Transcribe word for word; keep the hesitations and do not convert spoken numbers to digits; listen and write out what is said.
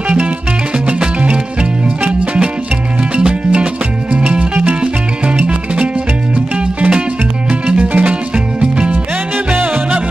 Enume.